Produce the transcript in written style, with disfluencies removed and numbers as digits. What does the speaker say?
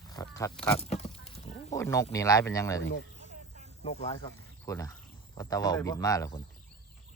คักคักคักโอ้ยนกนี่หลายเป็นยังไงนี่ นกหลายครับ พุ่นน่ะว่าตะเวาบินมาแล้วพุ่น